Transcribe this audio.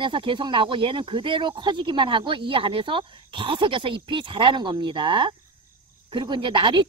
안에서 계속 나오고 얘는 그대로 커지기만 하고 이 안에서 계속해서 잎이 자라는 겁니다. 그리고 이제 날이